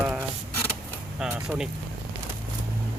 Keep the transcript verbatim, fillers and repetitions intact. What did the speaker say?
โซนิก